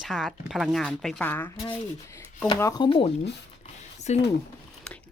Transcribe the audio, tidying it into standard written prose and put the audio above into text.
ชาร์จพลังงานไฟฟ้าให้กงล้อเขาหมุน ซึ่ง